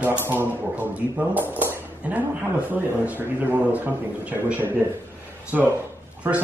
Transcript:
.com or Home Depot. And I don't have affiliate links for either one of those companies, which I wish I did. So first